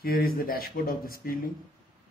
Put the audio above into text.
Here is the dashboard of the Speedlink.